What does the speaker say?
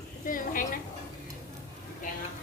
ซื้อน้ำแข็งนะ แกงนะ